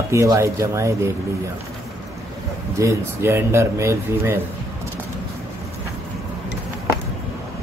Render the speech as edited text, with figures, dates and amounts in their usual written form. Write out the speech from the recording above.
ये वाइट जमाए देख लीजिए आप, jeans, gender, male, female.